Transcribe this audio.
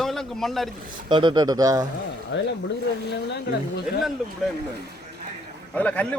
மண் அரிச்சு. அடடடடா. அதெல்லாம் விழுகிற நிலைமைலாம் கிடக்கு. என்னன்னு அதில் கல்.